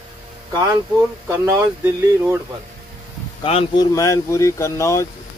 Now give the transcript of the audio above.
Kanpur Kannauj Delhi road पर, कानपुर मैनपुरी कन्नौज।